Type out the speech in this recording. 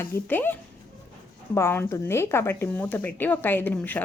మగ్గితే బాగుంటుంది కాబట్టి మూత పెట్టి ఒక 5 నిమిషాలు.